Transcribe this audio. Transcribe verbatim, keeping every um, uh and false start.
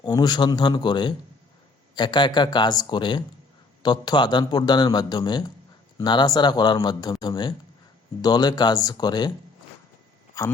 অনুসন্ধান করে, একা একা কাজ করে, তথ্য আদান প্রদানের মাধ্যমে, নাড়াচাড়া করার মাধ্যমে, দলে কাজ করে।